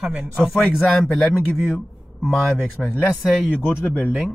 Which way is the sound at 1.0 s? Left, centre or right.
Left.